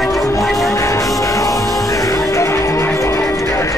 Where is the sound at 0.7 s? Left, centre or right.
Left.